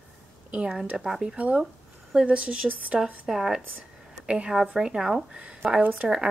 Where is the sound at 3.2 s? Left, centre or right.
Centre.